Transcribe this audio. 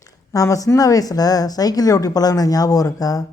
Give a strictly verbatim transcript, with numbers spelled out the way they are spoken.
நாம் சின்ன வயசில் சைக்கிள் ஓட்டி பழகுனது ஞாபகம் இருக்கா?